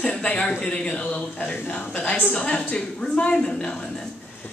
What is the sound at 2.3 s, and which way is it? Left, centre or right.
A woman's voice, left.